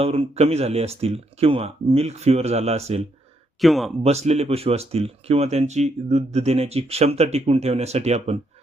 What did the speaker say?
कमी झाले असतील किंवा मिल्क फिवर झाला असेल किंवा बसलेले पशु असतील किंवा त्यांची दूध देण्याची क्षमता टिकून ठेवण्यासाठी आपण.